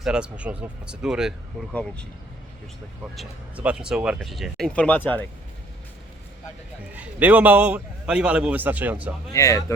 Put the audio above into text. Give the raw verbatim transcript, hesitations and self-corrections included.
Teraz muszą znów procedury uruchomić i już tutaj w porcie. Zobaczmy, co u Arka się dzieje. Informacja, Arek. Było mało paliwa, ale było wystarczająco. Nie, to.